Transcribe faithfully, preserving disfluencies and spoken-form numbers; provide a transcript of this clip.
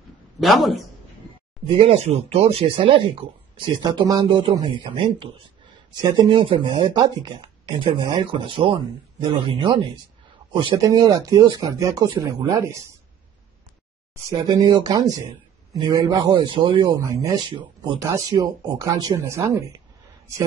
Veámoslas. Dígale a su doctor si es alérgico, si está tomando otros medicamentos, si ha tenido enfermedad hepática, enfermedad del corazón, de los riñones, o si ha tenido latidos cardíacos irregulares, si ha tenido cáncer, nivel bajo de sodio o magnesio, potasio o calcio en la sangre, si ha